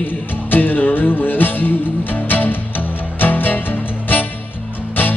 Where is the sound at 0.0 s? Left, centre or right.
Left.